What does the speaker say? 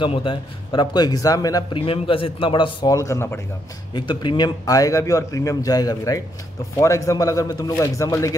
होता है, पर आपको एग्जाम में ना प्रीमियम का ऐसे इतना बड़ा सॉल्व करना पड़ेगा। एक तो प्रीमियम आएगा भी और प्रीमियम जाएगा भी, राइट। तो फॉर एग्जाम्पल अगर मैं तुम लोग को एग्जाम्पल लेके।